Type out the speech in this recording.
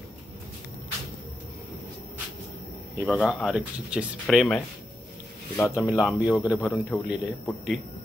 ही बघा RXची chess frame आहे. तिला आता मी लांबी वगैरे भरून ठेवलेली आहे पुट्टी.